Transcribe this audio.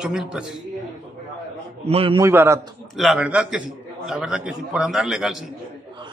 8,000 pesos. Muy, muy barato. La verdad que sí, la verdad que sí. Por andar legal, sí.